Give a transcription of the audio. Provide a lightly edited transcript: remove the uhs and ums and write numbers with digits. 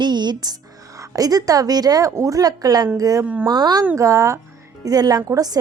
Beads, இது தவிர உருளைக்கிழங்கு, மாங்காய் இதெல்லாம் கூட.